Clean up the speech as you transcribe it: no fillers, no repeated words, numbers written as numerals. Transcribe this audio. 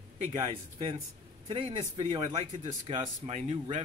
Hey guys, it's Vince. Today in this video I'd like to discuss my new